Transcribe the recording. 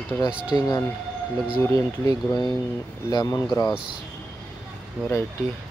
Interesting and luxuriantly growing lemongrass variety.